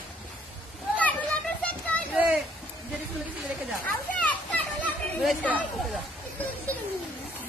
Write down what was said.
রে।